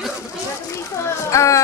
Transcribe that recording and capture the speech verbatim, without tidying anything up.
Uh,